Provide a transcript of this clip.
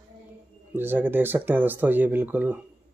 जैसा कि देख सकते हैं दोस्तों, ये बिल्कुल।